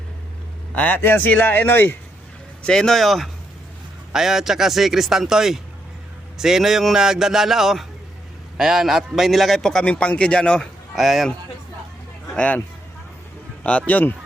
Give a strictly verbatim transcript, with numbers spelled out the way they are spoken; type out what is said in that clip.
Ayan, yan sila Enoy. Si Enoy oh. Ayan, at saka si Cristantoy. Si Enoy yung nagdadala oh. Ayan, at may nilagay po kaming pangki dyan oh. Ayan. Ayan. At yun.